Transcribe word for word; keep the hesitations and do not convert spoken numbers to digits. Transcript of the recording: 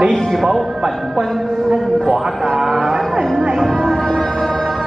你是否聞君新寡㗎？梗係唔係啦。